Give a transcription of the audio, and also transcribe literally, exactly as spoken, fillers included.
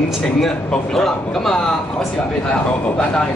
情啊！好啦，咁啊，我示範俾你睇下，好好簡單嘅。